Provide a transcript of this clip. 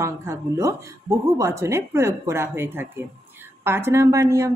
সংখ্যাগুলো বহু বচনে প্রয়োগ করা হয়ে থাকে। 5 নাম্বার নিয়ম।